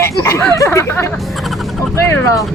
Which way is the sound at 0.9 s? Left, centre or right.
Left.